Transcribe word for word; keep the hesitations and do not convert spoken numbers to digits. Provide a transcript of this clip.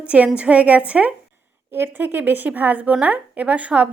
Change হয়ে গেছে। এর থেকে বেশি ভাজবো না। এবার সব।